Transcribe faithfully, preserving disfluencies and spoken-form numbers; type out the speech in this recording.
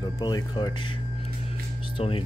The bully clutch. Still need.